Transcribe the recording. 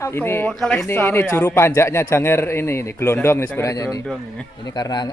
Ini juru panjaknya Janger ini gelondong nih sebenarnya ini. Ini karena